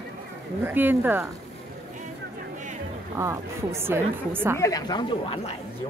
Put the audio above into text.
无边的普贤菩萨。两张就完了，已经。